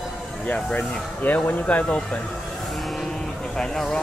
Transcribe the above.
Yeah, brand new. Yeah, when you guys open? If I'm not wrong,